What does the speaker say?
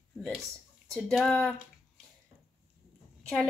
This. Ta-da!